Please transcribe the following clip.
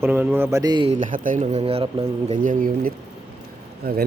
Ko naman mga buddy, lahat tayo nangangarap ng ganyang unit.